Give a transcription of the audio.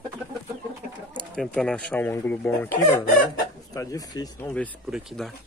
Tentando achar um ângulo bom aqui, galera, mas tá difícil. Vamos ver se por aqui dá.